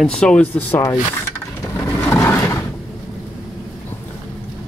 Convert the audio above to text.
And so is the size.